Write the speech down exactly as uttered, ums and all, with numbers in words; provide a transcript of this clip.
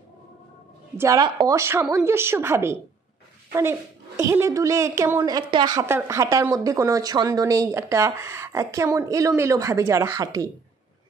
যারা অসামঞ্জস্যভাবে, মানে হেলে দুলে কেমন একটা হাতার হাঁটার মধ্যে কোনো ছন্দ নেই, একটা কেমন এলোমেলোভাবে যারা হাঁটে।